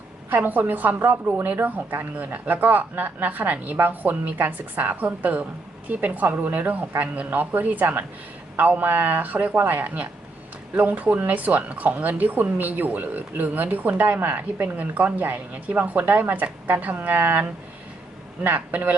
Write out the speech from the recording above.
ใครบางคนมีความรอบรู้ในเรื่องของการเงินอะแล้วก็ณขณะนี้บางคนมีการศึกษาเพิ่มเติมที่เป็นความรู้ในเรื่องของการเงินเนาะเพื่อที่จะเหมือนเอามาเขาเรียกว่าอะไรอะเนี่ย ลงทุนในส่วนของเงินที่คุณมีอยู่หรือเงินที่คุณได้มาที่เป็นเงินก้อนใหญ่อะไรเงี้ยที่บางคนได้มาจากการทำงาน หนักเป็นเวลา